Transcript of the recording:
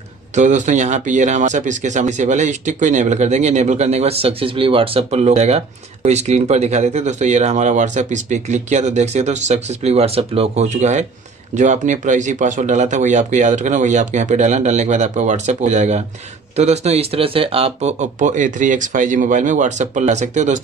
तो दोस्तों यहाँ पे ये रहा हमारा व्हाट्सएप, इसके सामने डिसेबल है, स्टिक को इनेबल कर देंगे। इनेबल करने के बाद सक्सेसफुली व्हाट्सएप पर लॉक जाएगा, तो स्क्रीन पर दिखा देते हैं। दोस्तों ये रहा हमारा व्हाट्सएप, इस पर क्लिक किया तो देख सकते हो successfully WhatsApp lock हो चुका है। जो आपने प्राइवेसी पासवर्ड डाला था वही आपको याद रखना, वही आपको यहाँ पे डालना। डालने के बाद आपका व्हाट्सएप हो जाएगा। तो दोस्तों इस तरह से आप Oppo A3x 5G mobile में व्हाट्सएप पर ला सकते हो। दोस्तों।